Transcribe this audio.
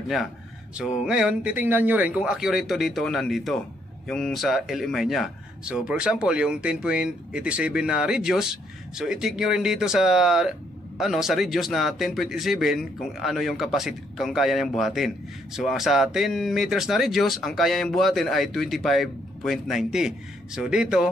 Niya. So ngayon, titingnan nyo rin kung accurate to dito nandito, yung sa LMI niya. So for example, yung 10.87 na radius, so i-check nyo rin dito sa radius na 10.87 kung ano yung capacity, kung kaya niyang buhatin. So sa 10 meters na radius, ang kaya niyang buhatin ay 25.90. So dito,